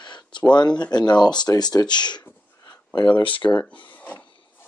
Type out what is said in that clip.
It's one, and now I'll stay stitch my other skirt.